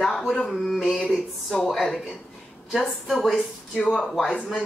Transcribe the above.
That would have made it so elegant. Just the way Stuart Weitzman